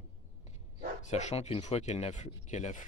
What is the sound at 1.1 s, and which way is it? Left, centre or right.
Speech, left.